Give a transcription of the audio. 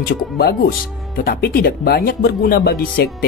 Cukup bagus, tetapi tidak banyak berguna bagi sekte.